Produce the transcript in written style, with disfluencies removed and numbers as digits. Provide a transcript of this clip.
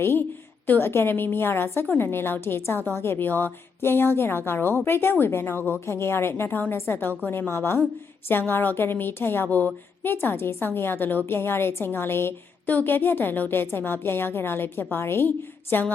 သူအကယ်ဒမီမရတာ18နှစ်လောက်ထိကြာသွားခဲ့ပြီးတော့ပြန်ရခဲ့တာကတော့ပရိသတ်ဝေဖန်တော်ကိုခံခဲ့ရတဲ့2023ခုနှစ်မှာပါ။ရန်ကတော့အကယ်ဒမီထက်ရဖို့နှစ်ကြာကြီးစောင့်ခဲ့ရသလိုပြန်ရတဲ့ချိန်ကလည်းသူကဲပြတ်တယ်လို့တဲ့ချိန်မှာပြန်ရခဲ့တာလည်းဖြစ်ပါတယ်။ရန်က